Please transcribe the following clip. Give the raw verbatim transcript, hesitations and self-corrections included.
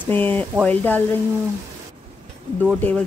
इसमें ऑयल डाल रही हूँ दो टेबल।